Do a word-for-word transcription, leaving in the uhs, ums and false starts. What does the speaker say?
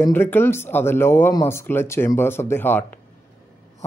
Ventricles are the lower muscular chambers of the heart.